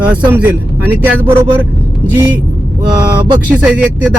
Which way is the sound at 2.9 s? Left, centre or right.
Centre.